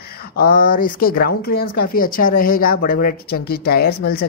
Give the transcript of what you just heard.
और इसके ground clearance काफ़ी अच्छा रहेगा, बड़े बड़े चंकी टायर्स मिल सकते।